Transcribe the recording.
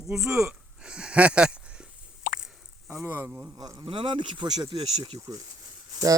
Kuzu. Al var mı? Bu ne lan iki poşet bir eşek yükü. Ya.